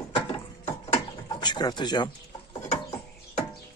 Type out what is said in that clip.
çıkartacağım.